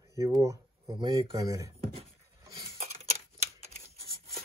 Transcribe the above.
его в моей камере.